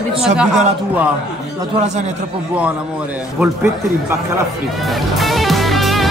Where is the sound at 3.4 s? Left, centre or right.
Centre.